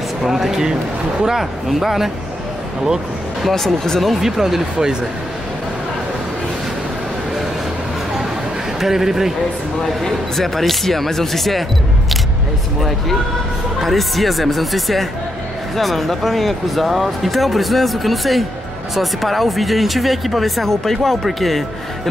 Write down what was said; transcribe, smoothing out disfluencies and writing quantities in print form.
Vamos ter que procurar. Não dá, né? Tá louco? Nossa, Lucas, eu não vi pra onde ele foi, Zé. Peraí, peraí, peraí. É esse moleque aí? Zé, parecia, mas eu não sei se é. É esse moleque aí? Parecia, Zé, mas eu não sei se é. Zé, mas não dá pra mim acusar as Então, por isso mesmo, que eu não sei. Só se parar o vídeo a gente vê aqui pra ver se a roupa é igual, porque eu